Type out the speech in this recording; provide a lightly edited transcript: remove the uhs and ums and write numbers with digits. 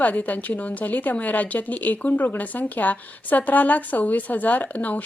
बाधितांची नोंद झाली. त्यामुळे राज्यातली एकूण रुग्णसंख्या 17,26,900.